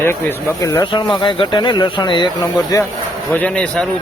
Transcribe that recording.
21. બાકી લસણમાં કાંઈ ઘટે નહીં, લસણ એક નંબર છે, વજન એ સારું.